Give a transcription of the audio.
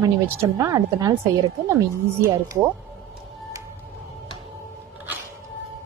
பண்ணி வச்சிட்டோம்னா அடுத்த நாள் செய்யறதுக்கு நம்ம ஈஸியாக இருக்கும்.